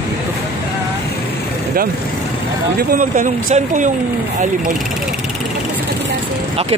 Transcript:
Madam, hindi po magtanong, saan po yung Ali Mall? Akit.